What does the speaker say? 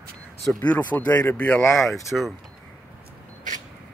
It's a beautiful day to be alive, too.